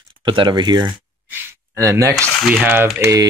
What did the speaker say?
Put that over here. And then next we have a